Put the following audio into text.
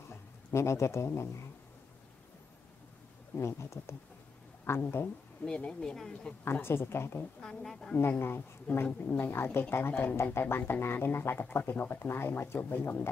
មានអីទៀតទេហ្នឹងហើយមានអីទៀតទេអន់ទេ មានទេមាន អន់ឈឺចកេះទេហ្នឹងហើយមិនឲ្យគេទៅហើយទៅមិនដឹងទៅបានបណ្ណាទេណាខ្លាចតែផុតពីមុខអាត្មាហើយមកជួបវិញក៏មិនដឹង។